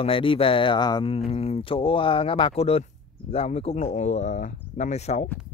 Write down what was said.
Này đi về chỗ ngã ba Cô Đơn, ra với quốc lộ 56.